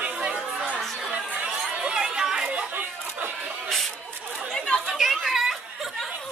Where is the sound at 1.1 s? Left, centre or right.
Right.